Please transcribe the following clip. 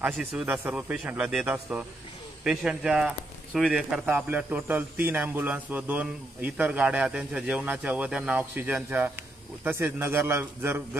अशी सुविधा सर्व पेशंटला देत असतो. पेशंटच्या सुविधेकरता आपल्या टोटल 3 ॲम्ब्युलन्स व 2 इतर गाड्या त्यांच्या जेवणाच्या व त्यांना ऑक्सिजनच्या, तसेच नगरला जर.